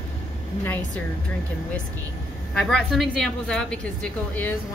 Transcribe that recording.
Nicer drinking whiskey. I brought some examples out because Dickel is